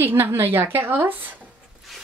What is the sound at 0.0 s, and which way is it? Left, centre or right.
A woman's voice, right.